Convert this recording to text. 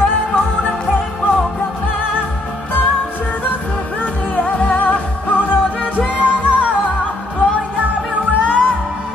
보다 행복한 나 없이도 슬프지 않아, 무너지지 않아. Boy, I'll be right.